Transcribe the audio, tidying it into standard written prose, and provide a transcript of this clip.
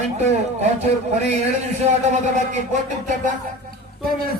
ಕೌಚೂರ್. ಕೊನೆಯ 2 ನಿಮಿಷ ಆಟ ಮಾತ್ರ ಬಾಕಿ. Both team captain, 2 minutes.